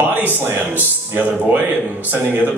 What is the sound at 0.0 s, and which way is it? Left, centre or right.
A man's voice, right.